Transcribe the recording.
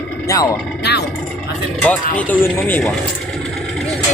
เงาบ่ เงา บ่มีตัวอื่นบ่มีบ่ มี